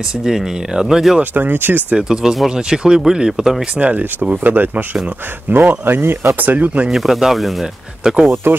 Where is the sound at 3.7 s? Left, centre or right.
Right.